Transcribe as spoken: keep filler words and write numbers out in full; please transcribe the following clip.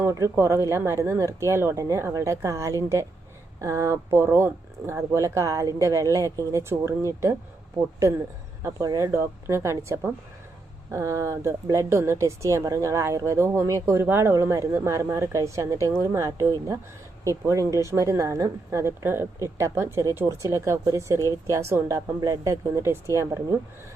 അങ്ങോട്ടൊരു കുറവില്ല. മരുന്ന് നിർത്തിയാൽ ഉടനെ അവളുടെ കാലിൻ്റെ പുറവും അതുപോലെ കാലിൻ്റെ വെള്ളയൊക്കെ ഇങ്ങനെ ചൊറിഞ്ഞിട്ട് പൊട്ടുന്നു. അപ്പോൾ ഡോക്ടറിനെ കാണിച്ചപ്പം അത് ബ്ലഡ് ഒന്ന് ടെസ്റ്റ് ചെയ്യാൻ പറഞ്ഞു. ഞങ്ങൾ ആയുർവേദവും ഹോമിയൊക്കെ ഒരുപാട് അവൾ മരുന്ന് മാറി മാറി കഴിച്ചു, എന്നിട്ടെങ്ങും ഒരു മാറ്റവും ഇല്ല. ഇപ്പോൾ ഇംഗ്ലീഷ് മരുന്നാണ്. അത് ഇട്ടപ്പം ചെറിയ ചൊറിച്ചിലൊക്കെ അവൾക്കൊരു ചെറിയ വ്യത്യാസമുണ്ട്. അപ്പം ബ്ലഡൊക്കെ ഒന്ന് ടെസ്റ്റ് ചെയ്യാൻ പറഞ്ഞു.